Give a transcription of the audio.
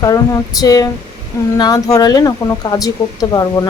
কারণ হচ্ছে না ধরালে না কোনো কাজই করতে পারবো না।